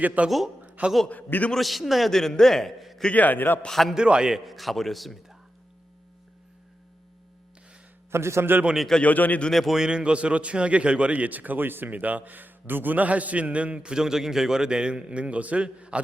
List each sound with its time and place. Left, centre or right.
0.0 s a man's voice: right
0.3 s a man's voice: centre
0.8 s a man's voice: right
1.1 s a man's voice: left
1.5 s a man's voice: centre
3.1 s a man's voice: left
3.7 s a man's voice: centre
3.9 s a man's voice: right
4.3 s a man's voice: centre
8.1 s a man's voice: right
9.0 s a man's voice: left
9.6 s a man's voice: centre
11.1 s speech: right
11.9 s a man's voice: right